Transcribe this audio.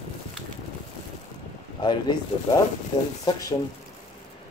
I release the valve, then suction.